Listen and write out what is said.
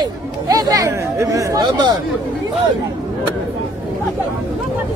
Amen. Amen. Amen.